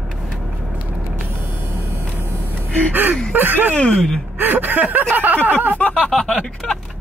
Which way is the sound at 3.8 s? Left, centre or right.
Centre.